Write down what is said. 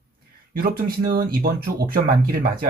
유럽 증시는 이번 주 옵션 만기를 맞이하여